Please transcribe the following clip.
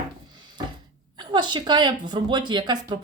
Вас чекає в роботі якась пропозиція.